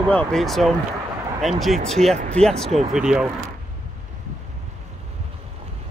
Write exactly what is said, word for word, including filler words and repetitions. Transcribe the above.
Well be its own M G T F fiasco video.